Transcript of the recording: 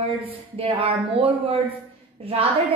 There are more words. Rather